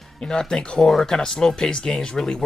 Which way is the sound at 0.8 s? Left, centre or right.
Centre.